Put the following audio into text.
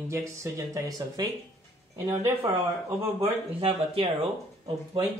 Inject sodium thiosulfate. In order for our overboard, we have a TRO of 0.1.